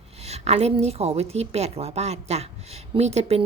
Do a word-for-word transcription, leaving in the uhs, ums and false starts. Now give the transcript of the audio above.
อาเล่มนี้ขอไว้ที่ แปดร้อย บาทจ้ะ มีจะเป็น